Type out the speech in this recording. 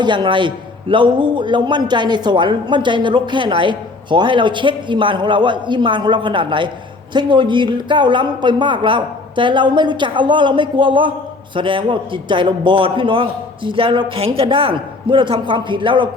อย่างไร เรารู้เรามั่นใจในสวรรค์มั่นใจในนรกแค่ไหน ขอให้เราเช็คอีมานของเราว่าอีมานของเราขนาดไหน เทคโนโลยีก้าวล้ำไปมากแล้ว แต่เราไม่รู้จักอัลลอฮ์เราไม่กลัวอัลลอฮ์แสดงว่าจิตใจเราบอดพี่น้อง จิตใจเราแข็งกระด้าง เมื่อเราทำความผิดแล้วเรา